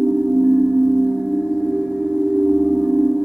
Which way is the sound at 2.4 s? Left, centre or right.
Centre.